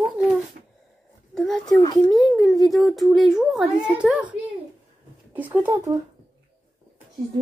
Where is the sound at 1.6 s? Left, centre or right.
Centre.